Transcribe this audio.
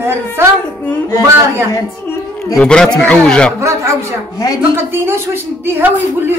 مهرسه وباريه وبرات معوجة. برات عوجه. ما قديناش واش نديها ويقول لي.